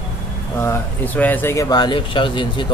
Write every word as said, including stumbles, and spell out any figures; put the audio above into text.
इस वजह से कि बालिग शख्स जिनसी।